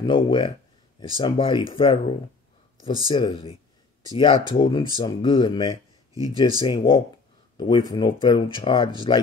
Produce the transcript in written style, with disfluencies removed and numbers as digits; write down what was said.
Nowhere in somebody federal facility. T.I. told him something good, man. He just ain't walked away from no federal charges like.